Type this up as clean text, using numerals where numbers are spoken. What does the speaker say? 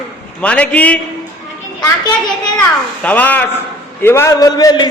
মানে কি? তাকে যেতে দাও। সাবাস। এবার বলবে।